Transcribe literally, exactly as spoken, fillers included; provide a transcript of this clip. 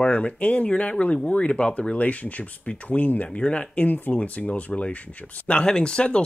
Environment, and you're not really worried about the relationships between them. You're not influencing those relationships. Now, having said those